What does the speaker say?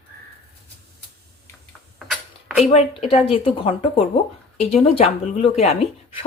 এইবার এটা যেহেতু ঘন্ট করব, এই জন্য জামরুলগুলোকে আমি